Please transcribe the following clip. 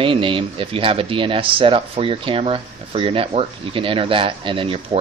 Name, if you have a DNS set up for your camera, for your network, you can enter that, and then your port.